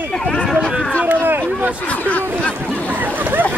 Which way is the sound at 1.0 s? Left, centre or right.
Right.